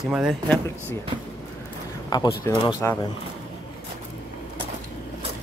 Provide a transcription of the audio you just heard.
Encima de Reflexia. Ah, por si ustedes no lo saben.